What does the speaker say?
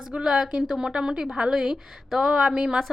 মাছগুলো কিন্তু মোটামুটি ভালোই। তো আমি মাছ।